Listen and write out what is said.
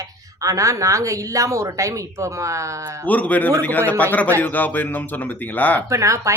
ஆனா நாங்க இல்லாம ஒரு டைம் இப்போ ஊருக்கு போயிருந்தோம் பார்த்தீங்களா? அந்த பத்திரப்பதிவுக்காக போயிருந்தோம்னு சொன்னோம் பார்த்தீங்களா? இப்ப நான்.